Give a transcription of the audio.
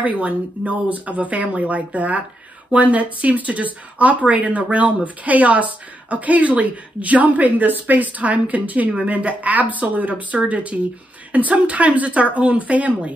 Everyone knows of a family like that, one that seems to just operate in the realm of chaos, occasionally jumping the space-time continuum into absolute absurdity. And sometimes it's our own family.